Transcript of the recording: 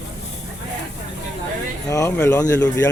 Ò, Meloni lu biel.